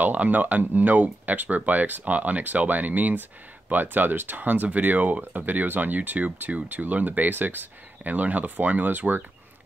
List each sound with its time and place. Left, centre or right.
0.0 s speech: right